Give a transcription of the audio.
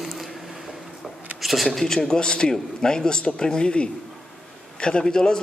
Što se tiče gostiju, najgostoprimljiviji. Kada bi dolazilo